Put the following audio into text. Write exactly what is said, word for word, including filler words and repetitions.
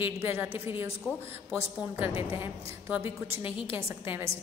Date भी आ जाती है, फिर ये उसको पोस्टपोन कर देते हैं, तो अभी कुछ नहीं कह सकते हैं वैसे।